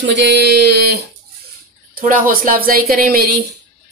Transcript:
मुझे थोड़ा हौसला अफजाई करें मेरी।